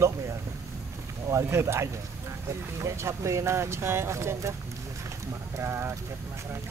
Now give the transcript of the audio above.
លុកវាអូយធ្វើតែឯង អ្នកឆាប់ពេលណាឆ្ងាយអស់ចេញទៅ មករាចិត្តមករា។